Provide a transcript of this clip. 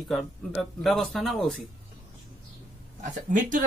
ব্যবস্থা নেওয়া উচিত। আচ্ছা, মৃত্যুর।